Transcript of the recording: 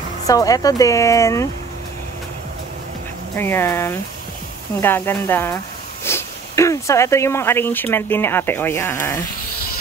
So, eto din. Ayan. Ang gaganda. So, eto yung mga arrangement din ni ate. O, ayan.